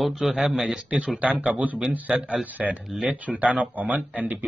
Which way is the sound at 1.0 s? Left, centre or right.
Right.